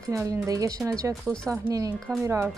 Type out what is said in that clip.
Finalinde yaşanacak bu sahnenin kamera.